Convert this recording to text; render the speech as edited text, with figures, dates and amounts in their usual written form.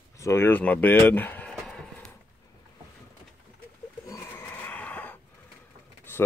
So here's my bed.